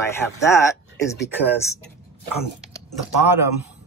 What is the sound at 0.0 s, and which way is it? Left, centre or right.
Speech, centre.